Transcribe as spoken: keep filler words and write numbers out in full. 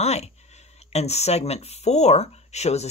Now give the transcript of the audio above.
And segment four shows a